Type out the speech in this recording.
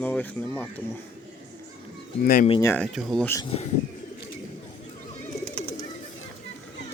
Нових нема, тому не міняють оголошення.